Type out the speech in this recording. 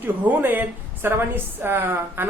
होऊ नयेत. सर्वांनी.